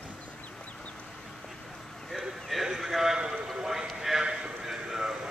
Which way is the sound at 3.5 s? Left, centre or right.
Centre.